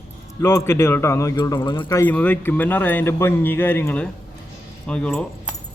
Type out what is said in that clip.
ലോക്കറ്റുകൾ കേട്ടോ. നോക്കിക്കോളൂ, നമ്മളിങ്ങനെ കൈമ വെക്കുമ്പോൾ തന്നെ അറിയാം അതിന്റെ ഭംഗി കാര്യങ്ങൾ. നോക്കിക്കോളൂ.